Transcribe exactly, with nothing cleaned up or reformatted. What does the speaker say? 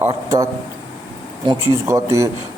আটটা পঁচিশ গতে।